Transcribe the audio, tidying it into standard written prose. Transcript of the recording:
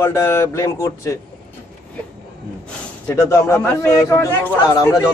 পাল্টা ব্লেম করছে, সেটা তো আমরা আমার মেয়েকে অনেক সহ্য করবো না। আর আমরা।